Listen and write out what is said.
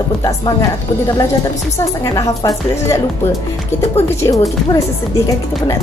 Ataupun tak semangat, ataupun dia dah belajar tapi susah sangat nak hafal, sekejap-sekejap lupa. Kita pun kecewa, kita pun rasa sedih kan, kita pun nak.